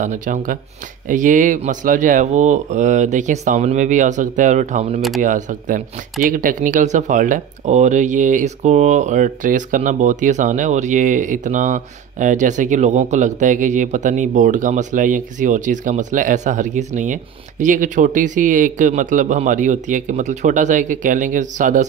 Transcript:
बताना चाहूँगा। ये मसला जो है वो देखिए 57 में भी आ सकता है और 58 में भी आ सकता है। ये एक टेक्निकल सा फॉल्ट है और ये इसको ट्रेस करना बहुत ही आसान है। और ये इतना जैसे कि लोगों को लगता है कि ये पता नहीं बोर्ड का मसला है या किसी और चीज़ का मसला है, ऐसा हरगिज़ नहीं है। ये एक छोटी सी एक मतलब हमारी होती है कि मतलब छोटा सा एक कह लेंगे सादा।